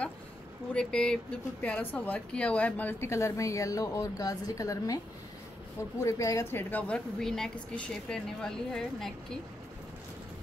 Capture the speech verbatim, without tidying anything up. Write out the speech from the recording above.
पूरे पे बिल्कुल प्यारा सा वर्क किया हुआ है मल्टी कलर में, येलो और गाजरी कलर में, और पूरे पे आएगा थ्रेड का work. V neck इसकी शेप रहने वाली है नेक की।